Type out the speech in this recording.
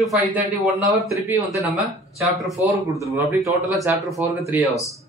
5:30 1 hour திருப்பி வந்து நம்ம சாப்டர் 4 கொடுத்துருக்கோம். அப்படி டோட்டலா சாப்டர் 4க்கு 3 ஹவர்ஸ்.